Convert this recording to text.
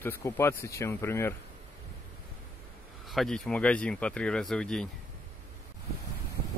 Искупаться, чем, например, ходить в магазин по 3 раза в день.